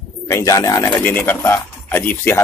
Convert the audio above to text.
कहीं जाने आने का जी नहीं करता, अजीब सी हालत।